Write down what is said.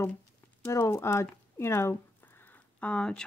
Little, you know,